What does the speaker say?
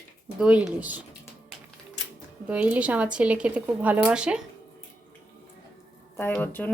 দই ইলিশ। দই ইলিশ আমার ছেলে খেতে খুব ভালোবাসে, তাই ওর জন্য।